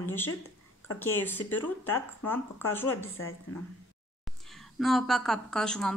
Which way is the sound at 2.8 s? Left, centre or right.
Left.